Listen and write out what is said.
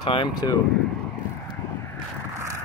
Time too.